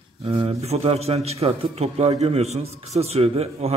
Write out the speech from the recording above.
Bir fotoğrafçıdan çıkartıp toprağa gömüyorsunuz. Kısa sürede o